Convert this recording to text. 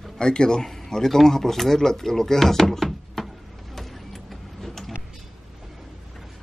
Ahí quedó. Ahorita vamos a proceder a lo que es hacerlos.